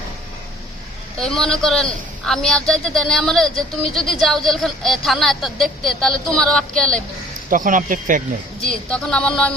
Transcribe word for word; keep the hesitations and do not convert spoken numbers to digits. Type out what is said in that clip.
তো এই মনে করেন আমি আর যাইতে দেয় না আমারে, যে তুমি যদি যাও জেলখান এ, থানায় তা- দেখতে তাহলে তোমারও আটকে লাগবে। তখন আপনি প্রেগনেন্ট? জি, তখন আমার নয়।